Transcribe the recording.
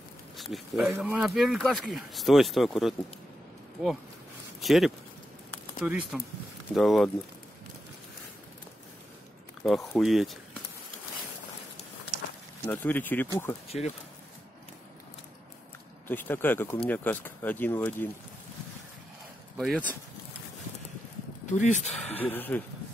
Слегка. Это моя первая каски. Стой, стой, аккуратно. О. Череп? Туристом. Да ладно. Охуеть. В натуре черепуха? Череп. Точно такая, как у меня каска. Один в один. Боец. Турист. Держи.